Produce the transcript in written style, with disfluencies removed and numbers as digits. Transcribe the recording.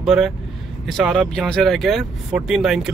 है। हिसार अब यहाँ से रह गया है 49।